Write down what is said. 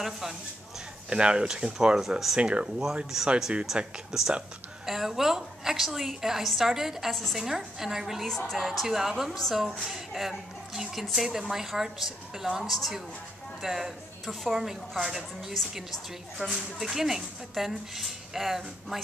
Of fun. And now you're taking part as a singer. Why decide to take the step? Well, actually, I started as a singer and I released two albums, so you can say that my heart belongs to the performing part of the music industry from the beginning. But then my